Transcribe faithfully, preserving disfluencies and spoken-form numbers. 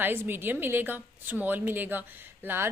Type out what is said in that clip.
Size medium मिलेगा, small मिलेगा, large.